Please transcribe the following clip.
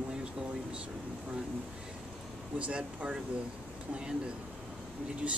Williams goal, you were sort of in front. And was that part of the plan? Did you